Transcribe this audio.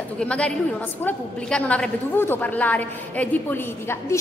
Che magari lui in una scuola pubblica non avrebbe dovuto parlare di politica.